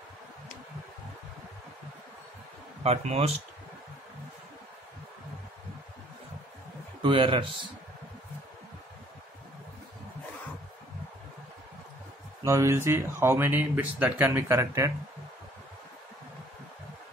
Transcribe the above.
At most 2 errors. Now we will see how many bits that can be corrected.